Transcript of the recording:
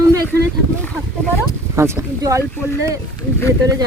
তোমরা এখানে থাকলেও থাকতে পারো। আচ্ছা। জল পড়লে ভেতরে।